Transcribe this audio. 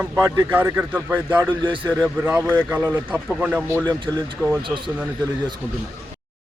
Party కార్యకర్తలపై దాడులు చేస్తే రేపు రాబోయే కాలంలో తప్పకుండా మూల్యం చెల్లించుకోవాల్సి వస్తుందని తెలియజేసుకుంటున్నాం.